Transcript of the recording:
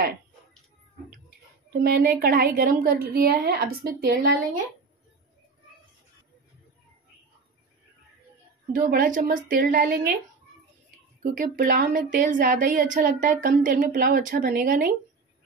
तो मैंने कढ़ाई गरम कर लिया है। अब इसमें तेल डालेंगे, 2 बड़ा चम्मच तेल डालेंगे, क्योंकि पुलाव में तेल ज़्यादा ही अच्छा लगता है, कम तेल में पुलाव अच्छा बनेगा नहीं।